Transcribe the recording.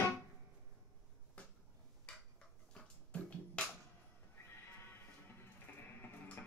(no speech)